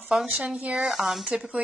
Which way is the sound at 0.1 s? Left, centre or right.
Right.